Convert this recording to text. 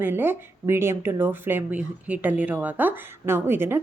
ಮೇಲೆ medium to low flame ಹೀಟಲ್ಲಿರುವಾಗ ನಾವು ಇದನ್ನು.